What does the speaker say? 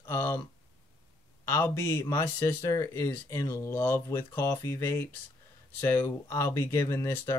My sister is in love with coffee vapes, so I'll be giving this to